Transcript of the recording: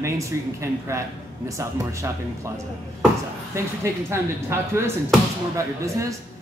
Main Street in Ken Pratt in the Southmoor Shopping Plaza. So thanks for taking time to talk to us and tell us more about your business.